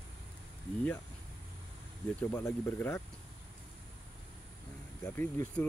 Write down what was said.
Iya, dia coba lagi bergerak. Nah, tapi justru